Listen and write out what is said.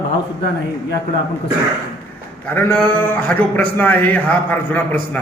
भावसुद्धा नाही, याकडे आपण कसं बघतो? कारण हा जो प्रश्न आहे हा फार जुना प्रश्न.